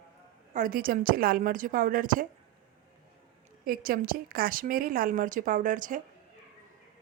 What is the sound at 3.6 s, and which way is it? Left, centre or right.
A woman's voice, right.